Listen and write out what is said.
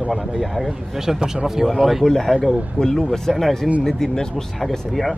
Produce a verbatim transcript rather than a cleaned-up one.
طبعا على اي حاجة. باشا انت مشرفني والله. وعلى كل حاجة وكله، بس إحنا عايزين ندي الناس بص حاجة سريعة.